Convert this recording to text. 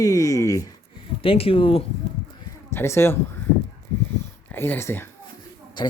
Thank you. 잘했어요. 아이, 잘했어요. 잘했어요.